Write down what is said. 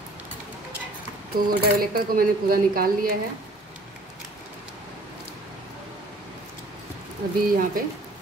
तो डेवलपर को मैंने पूरा निकाल लिया है। अभी यहाँ पे।